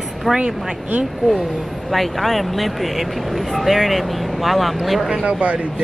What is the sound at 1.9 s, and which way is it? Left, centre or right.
Speech, centre.